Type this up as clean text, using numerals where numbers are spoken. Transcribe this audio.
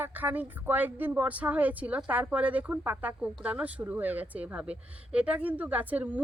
খানিক কয়েকদিন বর্ষা হয়েছিল, তারপরে দেখুন পাতা কুঁকড়ানো শুরু হয়ে গেছে এভাবে। এটা কিন্তু গাছের।